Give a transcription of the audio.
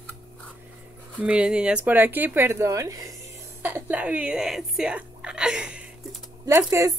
Miren, niñas, por aquí, perdón. La evidencia. Las que